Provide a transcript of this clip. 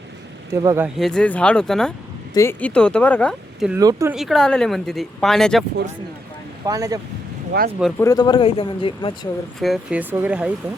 ते बघा, हे जे झाड होतं ना, ते इथं होतं बरं का. ते लोटून इकडं आलेले म्हणते ते पाण्याच्या फोर्स, पाण्याच्या. वास भरपूर येतो बरं का इथं, म्हणजे मच्छी वगैरे फेस वगैरे आहे इथं.